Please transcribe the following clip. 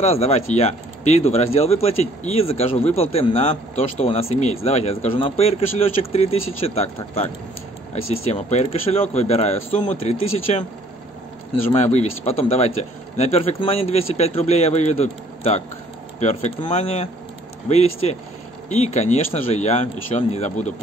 Раз, давайте я перейду в раздел «Выплатить» и закажу выплаты на то, что у нас имеется. Давайте я закажу на Payeer кошелечек 3000. Так. Система Payeer кошелек, выбираю сумму 3000. Нажимаю «Вывести». Потом давайте на Perfect Money 205 рублей я выведу. Так, Perfect Money, вывести. И, конечно же, я еще не забуду.